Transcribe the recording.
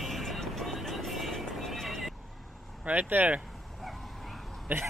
Right there.